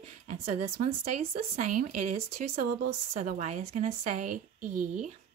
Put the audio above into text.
And so this one stays the same. It is two syllables, so the Y is going to say E.